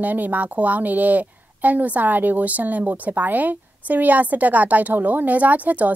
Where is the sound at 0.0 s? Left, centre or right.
Right.